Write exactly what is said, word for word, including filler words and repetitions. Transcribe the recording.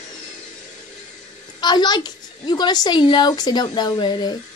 I like, you gotta say low because I don't know really.